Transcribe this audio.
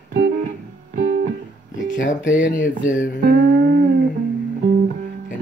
You can't pay any of them.